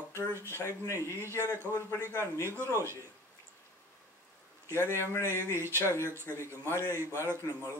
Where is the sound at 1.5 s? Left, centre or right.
Left.